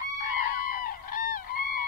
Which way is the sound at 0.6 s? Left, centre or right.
Left.